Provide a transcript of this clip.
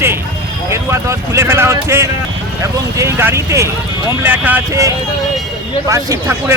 গেরুয়া ধ্বজ খুলে ফেলা হচ্ছে এবং যেই গাড়িতে ওম লেখা আছে বা শিব ঠাকুরের।